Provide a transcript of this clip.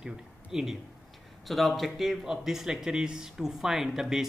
India. So the objective of this lecture is to find the basic